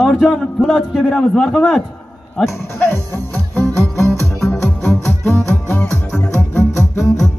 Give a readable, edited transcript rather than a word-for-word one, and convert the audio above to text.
Orjon Po'latovga beramiz, marhamat.